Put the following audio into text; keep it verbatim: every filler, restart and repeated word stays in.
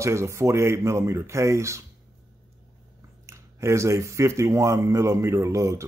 Has a forty-eight millimeter case, has a fifty-one millimeter lug to